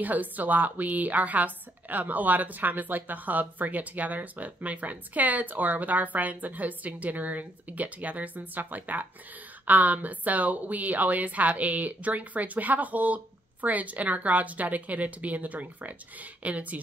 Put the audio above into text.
Host a lot. Our house a lot of the time is like the hub for get-togethers with my friends' kids or with our friends and hosting dinner and get-togethers and stuff like that. So we always have a drink fridge. We have a whole fridge in our garage dedicated to being the drink fridge, and it's